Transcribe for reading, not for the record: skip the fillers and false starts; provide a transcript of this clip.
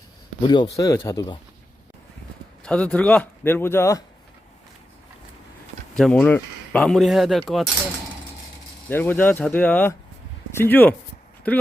물이 없어요, 자두가. 자두 들어가. 내일 보자. 이제 오늘 마무리 해야 될 것 같아. 내일 보자, 자두야. 진주. 들어가.